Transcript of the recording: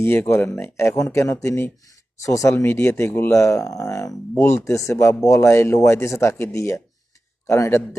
বিয়ে করেন নাই। এখন কেন তিনি সোশ্যাল মিডিয়াতে এগুলা বলতেছে বা বলায় লোয়াইতেছে তাকে দিয়ে? কারণ এটা।